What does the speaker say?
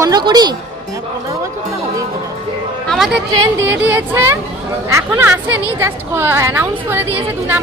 15-20। আমাদের ট্রেন দিয়ে দিয়েছে, এখনো আসেনি, জাস্ট অ্যানাউন্স করে দিয়েছে 2।